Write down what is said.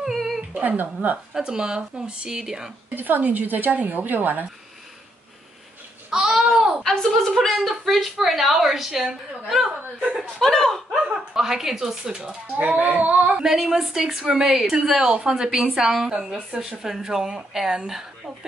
太浓了。那怎么弄稀一点？放进去再加点油不就完了？ Oh, I'm supposed to put it in the fridge for an hour, 先。Oh no! Oh no! 我还可以做四个。Oh, many mistakes were made. 现在我放在冰箱等个40分钟，and